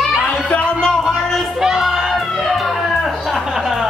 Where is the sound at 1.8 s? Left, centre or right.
Centre.